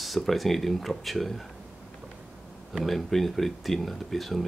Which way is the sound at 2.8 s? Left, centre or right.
Centre.